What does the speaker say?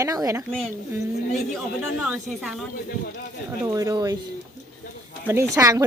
เนาะเอ้ยเนาะ แม่นอันนี้ที่ออกไปนอนนอกใช้สร้างนอนนี่ โดย วันนี้ช่างเพิ่น